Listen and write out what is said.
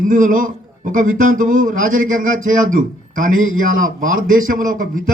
హిందువులో ఒక వితంతువు రాజకీయంగా చేయొద్దు. కానీ ఇవాళ భారతదేశంలో ఒక